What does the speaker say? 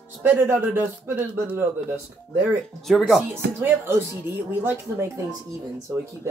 Spit it on the desk, spit it on the desk. There it. So here we go. See, since we have OCD, we like to make things even, so we keep